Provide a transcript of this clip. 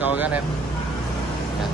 Coi các anh em.